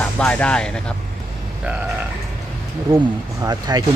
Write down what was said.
ราบไหว้ได้นะครับ รุ่มมหาชัยชุม